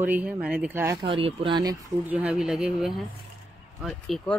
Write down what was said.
रही है, मैंने दिखलाया था। और ये पुराने फ्रूट जो है अभी लगे हुए हैं। और एक और।